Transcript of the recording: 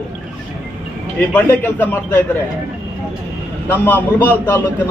ಈ ಬಂಡೆ ಕೆಲಸ ಮಾಡ್ತಾ ಇದ್ದಾರೆ. ನಮ್ಮ ಮುಳಬಾಗಿಲು ತಾಲೂಕಿನ.